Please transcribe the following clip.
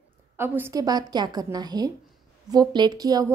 अब उसके बाद क्या करना है, वो प्लेट किया हुआ।